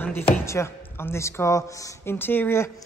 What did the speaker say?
Handy feature on this car. Interior.